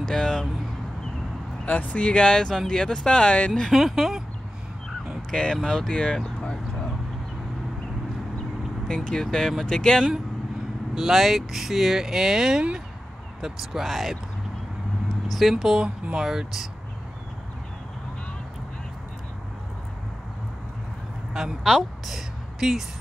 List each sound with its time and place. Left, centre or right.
0.0 s a sound: centre
1.7 s speech: left
3.7 s speech: centre
5.3 s speech: centre
6.2 s a sound: centre
8.8 s speech: centre
11.0 s speech: centre
15.4 s speech: centre
15.8 s speech: centre
21.3 s a sound: centre
22.0 s speech: centre